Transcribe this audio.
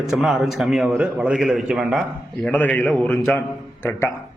வச்சோம்னா 1/2 இன்ச் கம்மியாக வரும். வலது கையில் வைக்க வேண்டாம், இடது கையில் ஒரு இன்ச்சான் கரெக்டாக.